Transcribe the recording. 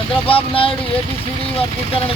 Chandrababu Naidu ABCD వర్గీకరణ.